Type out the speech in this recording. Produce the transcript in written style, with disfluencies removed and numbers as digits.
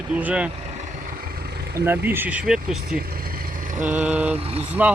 Вже на більшій швидкості з.